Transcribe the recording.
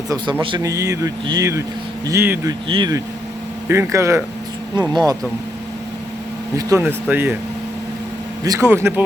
Це все. Машини їдуть, їдуть, їдуть, їдуть. І він каже, ну, матом, ніхто не стає. Військових не